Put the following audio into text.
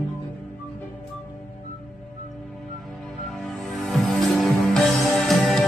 (no speech)